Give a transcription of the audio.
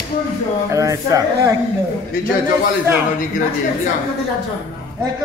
Buongiorno. Allora, ecco. Vincenzo, quali sono gli ingredienti? Della giornata. Ecco.